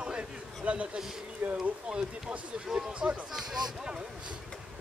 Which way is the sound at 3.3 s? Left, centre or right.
Centre.